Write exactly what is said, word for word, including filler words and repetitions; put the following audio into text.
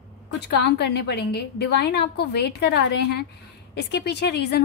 कुछ काम करने पड़ेंगे। डिवाइन आपको वेट करा रहे हैं, इसके पीछे रीज़न।